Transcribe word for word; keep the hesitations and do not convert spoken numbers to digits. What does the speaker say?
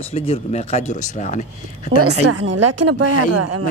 Isla jirno meeqaa jiro israacne. Waa israacnay, laakiin abaayaan raacay.